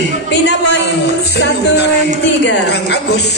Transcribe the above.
Pindah poin 1-3. Kang Agus.